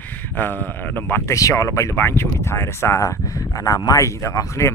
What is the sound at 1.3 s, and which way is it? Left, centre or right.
Speech, left.